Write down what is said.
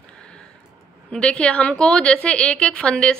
देखिए हमको जैसे एक एक फंदे।